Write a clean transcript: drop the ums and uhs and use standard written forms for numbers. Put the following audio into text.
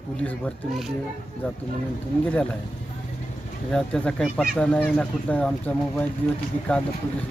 Police भरतीमध्ये जातो म्हणून इथून गेलेला आहे. त्याचा काही पत्ता नाही ना कुठला. आमचा मोबाईल जी होती ती काल पोलीस.